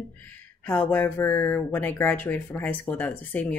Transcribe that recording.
However, when I graduated from high school, that was the same year.